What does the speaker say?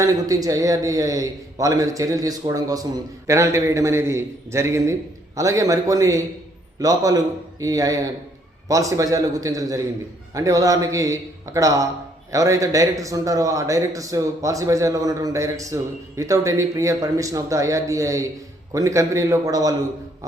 గుర్తించి ఐఆర్డిఏఐ వాళ్ళ మీద చర్యలు తీసుకోవడం కోసం పెనాల్టీ వేయడం అనేది జరిగింది. అలాగే మరికొన్ని లోపాలు ఈ పాలసీ బజార్లో గుర్తించడం జరిగింది. అంటే ఉదాహరణకి అక్కడ ఎవరైతే డైరెక్టర్స్ ఉంటారో ఆ డైరెక్టర్స్, పాలసీ బజార్లో ఉన్నటువంటి directors without any prior permission of the IRDAI కొన్ని కంపెనీల్లో కూడా వాళ్ళు